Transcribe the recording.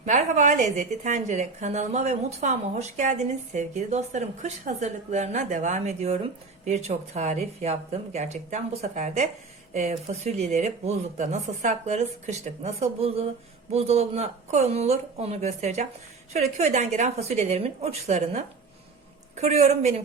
Merhaba Lezzetli Tencere kanalıma ve mutfağıma hoş geldiniz sevgili dostlarım. Kış hazırlıklarına devam ediyorum. Birçok tarif yaptım. Gerçekten bu sefer de fasulyeleri buzlukta nasıl saklarız, kışlık nasıl buzdolabına konulur onu göstereceğim. Şöyle köyden gelen fasulyelerimin uçlarını kırıyorum. Benim